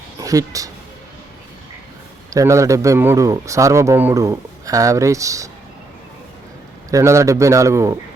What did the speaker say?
Hit. 273 సార్వభౌముడు average. 274.